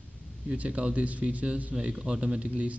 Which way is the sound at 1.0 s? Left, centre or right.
Right.